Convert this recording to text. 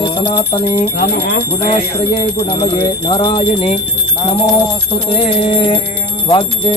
సనాతని గుణాశ్రయే గుణమయే నారాయణి నమోస్తుతే. వాగ్దే.